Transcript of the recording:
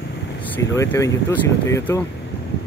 Siloé TV en YouTube, Siloé TV en YouTube.